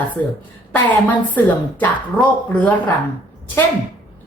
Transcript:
เสื่อม แต่มันเสื่อมจากโรคเรื้อรัง เช่น